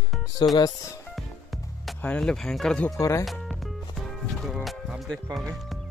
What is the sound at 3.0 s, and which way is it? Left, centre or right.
Speech, left.